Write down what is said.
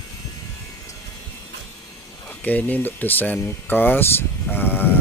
Oke, ini untuk desain kos.